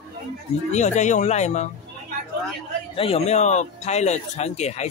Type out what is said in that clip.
你有在用 LINE 吗？那有没有拍了传给孩？